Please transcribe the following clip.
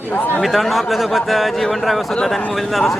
मित्रांनो, आपल्यासोबत जीवन ड्रायव्हर सुद्धा आणि मोबाईल दादा.